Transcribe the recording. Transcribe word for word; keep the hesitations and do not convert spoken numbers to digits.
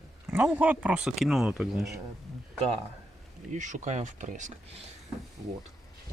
Наугад просто кинуло так, знаєш. Е, да. І шукаємо вприск. Вот.